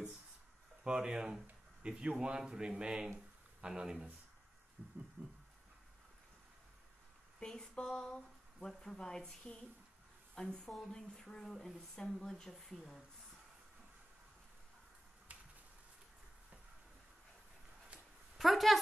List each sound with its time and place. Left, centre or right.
0.8 s speech: centre
4.8 s a sound: right
7.3 s a woman's voice: centre
12.4 s speech: centre
18.4 s a woman's voice: centre